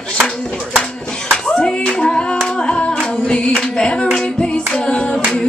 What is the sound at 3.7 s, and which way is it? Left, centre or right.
Hands, centre.